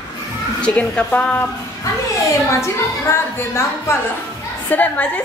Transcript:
Chicken kebab. ཨ་ནི་མ་བྱེད་ན་ཁོ་རང་དེ་ནང་པ་ལ། སི་རེ་མ་བྱེད།